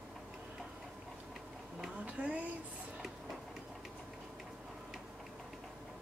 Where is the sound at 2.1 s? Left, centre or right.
Right.